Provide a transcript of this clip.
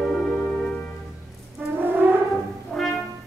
(no speech)